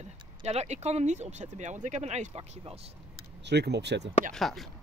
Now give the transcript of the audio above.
Ja, ik kan hem niet opzetten bij jou, want ik heb een ijsbakje vast. Zal ik hem opzetten? Ja. Graag.